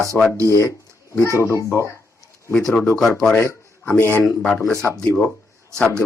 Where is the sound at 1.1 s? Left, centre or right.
Left.